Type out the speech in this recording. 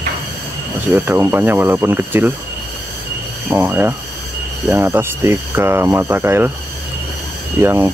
Masih ada umpannya walaupun kecil. Oh ya, yang atas 3 mata kail, yang